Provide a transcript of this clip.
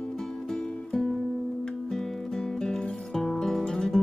(no speech)